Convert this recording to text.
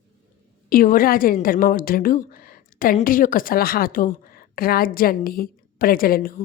యువరాజైన ధర్మవర్ధనుడు తండ్రి యొక్క సలహాతో రాజ్యాన్ని, ప్రజలను.